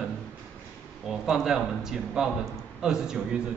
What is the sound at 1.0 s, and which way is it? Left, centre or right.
A man's voice, centre.